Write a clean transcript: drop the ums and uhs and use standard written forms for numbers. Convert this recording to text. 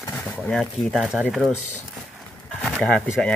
Pokoknya kita cari terus. Udah habis kayaknya.